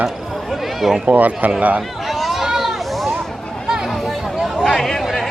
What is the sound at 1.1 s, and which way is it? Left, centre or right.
Speech, right.